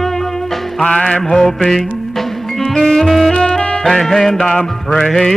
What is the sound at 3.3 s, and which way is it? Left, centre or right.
Music, left.